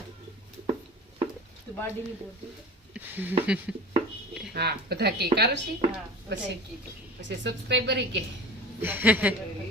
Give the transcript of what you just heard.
તું બાડીની બોલતી. હા, બધા કે કારુશી. હા. પછી સબસ્ક્રાઈબર કે.